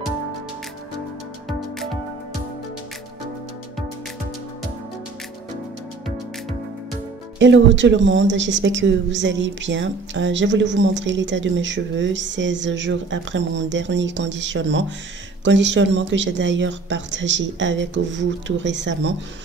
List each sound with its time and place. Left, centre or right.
7.3 s a woman's voice: right